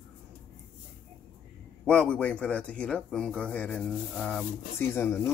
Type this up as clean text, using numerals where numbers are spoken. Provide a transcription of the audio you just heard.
While we're waiting for that to heat up, I'm going to go ahead and season the noodles.